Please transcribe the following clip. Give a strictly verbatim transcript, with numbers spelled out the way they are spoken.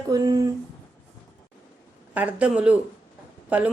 అర్థములు. పలు.